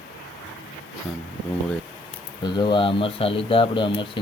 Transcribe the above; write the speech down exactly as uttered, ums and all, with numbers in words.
ડુંગળી. તો જો આ મરચાં લીધા આપણે, મરચી.